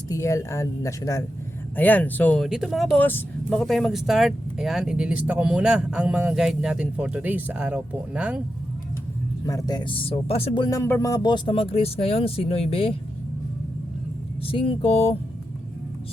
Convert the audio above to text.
STL and National. Ayan, so dito mga boss, bago tayo mag-start, ayan, inilista ko muna ang mga guide natin for today sa araw po ng Martes. So possible number mga boss na mag-risk ngayon, si 9, 5,